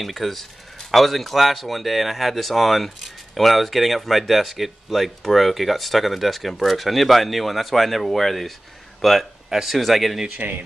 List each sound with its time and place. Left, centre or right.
0.0 s speech: centre